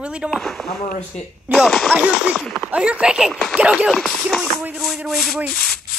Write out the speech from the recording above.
Really don't want. I'm gonna risk it. Yo, I hear creaking. I hear creaking. Get away, get away, get away, get away, get away, get away, get away.